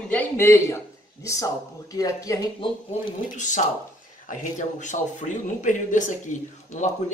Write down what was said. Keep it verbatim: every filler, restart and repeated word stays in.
Colher e meia de sal, porque aqui a gente não come muito sal. A gente é um sal frio, num período desse aqui, uma colher.